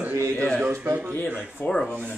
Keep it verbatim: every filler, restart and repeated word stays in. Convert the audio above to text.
He ate those ghost peppers? He ate like four of them in a